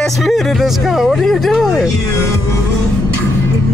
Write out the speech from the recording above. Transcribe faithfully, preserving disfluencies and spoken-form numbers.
Speed in this car. What are you doing?